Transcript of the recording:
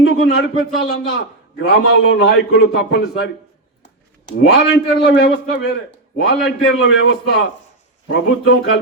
ముందుకు నడిపించాలన్న గ్రామాల్లో నాయకులు తప్పనిసరి. వాలంటీర్ల వ్యవస్థ వేరే. వాలంటీర్ల వ్యవస్థ ప్రభుత్వం.